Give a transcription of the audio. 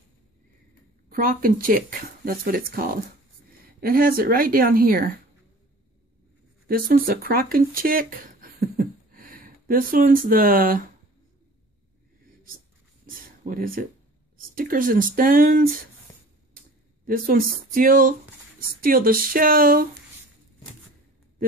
Croc and Chick, that's what it's called. It has it right down here. This one's the Croc and Chick. This one's the, what is it? Stickers and Stones. This one's Steal the Show.